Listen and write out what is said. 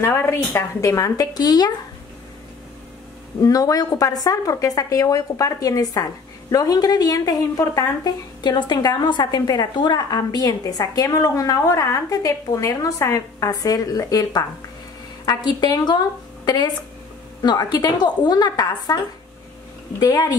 Una barrita de mantequilla. No voy a ocupar sal porque esta que yo voy a ocupar tiene sal. Los ingredientes es importante que los tengamos a temperatura ambiente. Saquémoslos una hora antes de ponernos a hacer el pan. Aquí tengo una taza de harina.